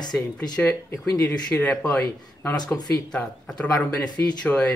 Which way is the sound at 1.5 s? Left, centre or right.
Centre.